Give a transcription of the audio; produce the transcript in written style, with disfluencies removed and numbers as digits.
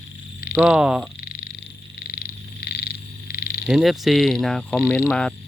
ก็ เห็น FC นะคอมเมนต์มา